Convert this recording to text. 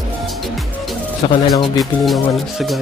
Saka na lang ako bibili ng ano sa.